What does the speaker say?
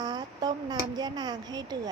ต้มน้ำย่านางให้เดือด